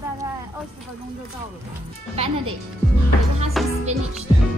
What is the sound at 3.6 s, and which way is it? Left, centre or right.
Music, centre.